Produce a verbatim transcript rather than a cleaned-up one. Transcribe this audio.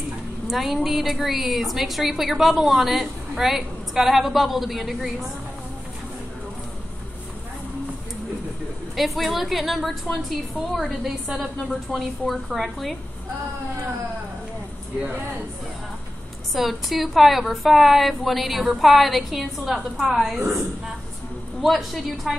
ninety degrees. Make sure you put your bubble on it, right? It's gotta have a bubble to be in degrees. If we look at number twenty-four, did they set up number twenty-four correctly? Uh, Yeah. Yes. Yeah. So two pi over five, one eighty over pi, they canceled out the pi's. What should you type